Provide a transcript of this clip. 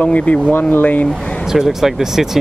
Only be one lane, so it looks like the city.